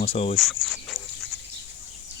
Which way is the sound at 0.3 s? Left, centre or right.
Centre.